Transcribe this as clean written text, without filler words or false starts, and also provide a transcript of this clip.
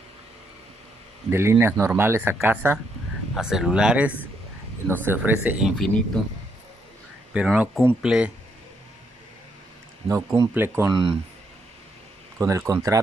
De líneas normales a casa, a celulares, y nos ofrece infinito, pero no cumple con el contrato.